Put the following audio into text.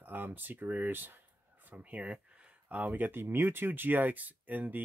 secret rares from here. We got the Mewtwo GX in the